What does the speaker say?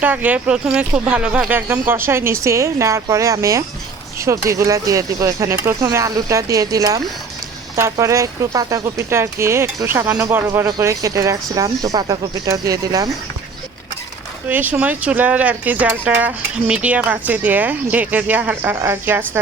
আগে প্রথমে খুব ভালোভাবে একদম কষাই নিছি, নেওয়ার পরে আমি সবজিগুলো দিয়ে দিব। এখানে প্রথমে আলুটা দিয়ে দিলাম, তারপরে একটু পাতাকপিটা আর কি একটু সামান্য বড় বড় করে কেটে রাখছিলাম, তো পাতাকপিটাও দিয়ে দিলাম। তো এই সময় চুলার আর কি জালটা মিডিয়াম আঁচে দিয়ে ঢেকে দিয়ে আর কি আস্তে।